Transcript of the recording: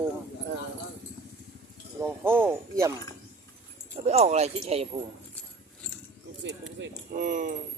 หลวงพ่อเอี่ยม แล้วไปออกอะไรที่ชัยภูมิ ลูกศิษย์ลูกศิษย์ อืม